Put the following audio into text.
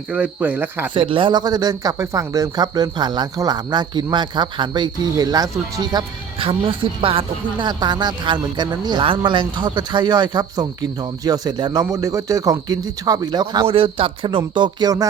ก็เลยเปื่อยและขาด เสร็จแล้วเราก็จะเดินกลับไปฝั่งเดิมครับ เดินผ่านร้านข้าวหลามน่ากินมากครับ หันไปอีกทีเห็นร้านซูชิครับคำละ10 บาท โอ้โหหน้าตาน่าทานเหมือนกันนะเนี่ย ร้านแมลงทอดก็ใช่ย่อยครับ ส่งกลิ่นหอมเจียวเสร็จแล้วน้องโมเดลก็เจอของกินที่ชอบอีกแล้วครับ โมเดลจัดขนมโตเกียวหน้า